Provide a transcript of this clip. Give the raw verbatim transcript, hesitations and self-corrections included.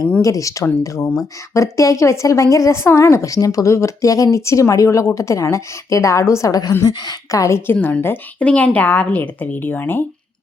ഭയങ്കര ഇഷ്ടമാണ് എന്റെ റൂം. വൃത്തിയാക്കി വെച്ചാൽ ഭയങ്കര രസമാണ്. പക്ഷെ ഞാൻ പൊതുവെ വൃത്തിയാക്കാൻ ഇച്ചിരി മടിയുള്ള കൂട്ടത്തിലാണ്. ഈ ഡാഡൂസ് അവിടെ കിടന്ന് കളിക്കുന്നുണ്ട്. ഇത് ഞാൻ രാവിലെ എടുത്ത വീഡിയോ ആണേ.